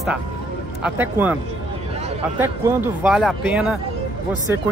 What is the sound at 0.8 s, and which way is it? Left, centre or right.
Speech, centre.